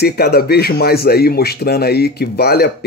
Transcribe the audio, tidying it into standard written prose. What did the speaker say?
Cada vez mais aí, mostrando aí que vale a pena.